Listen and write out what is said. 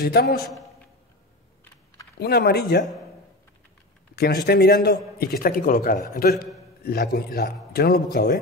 Necesitamos una amarilla que nos esté mirando y que está aquí colocada. Entonces, yo no lo he buscado, ¿eh?